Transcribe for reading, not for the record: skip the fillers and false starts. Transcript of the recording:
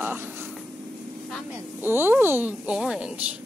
Camel. Ooh, orange.